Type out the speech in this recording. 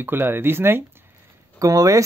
Película de Disney. Como ves,